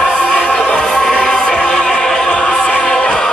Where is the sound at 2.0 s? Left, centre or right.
Left.